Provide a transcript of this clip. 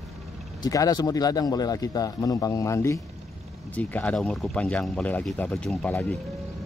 Jika ada sumur di ladang, bolehlah kita menumpang mandi. Jika ada umurku panjang, bolehlah kita berjumpa lagi.